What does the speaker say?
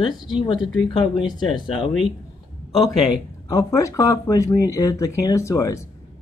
Let's see what the three card reading says, shall we? Okay, our first card for this reading is the King of Swords.